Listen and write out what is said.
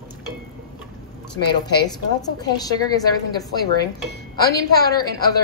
Tomato paste, but that's okay. Sugar gives everything good flavoring. Onion powder and other